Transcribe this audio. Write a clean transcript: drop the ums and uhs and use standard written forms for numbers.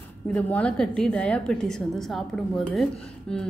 இது முளைக்கட்டி டயாபெட்டிஸ் வந்து சாப்பிடும்போது.